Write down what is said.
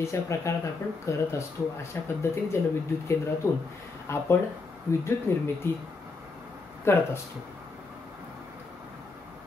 प्रकारात आपण करत असतो. अशा पद्धतीने जलविद्युत केंद्रातून आपण विद्युत निर्मिती करत असतो.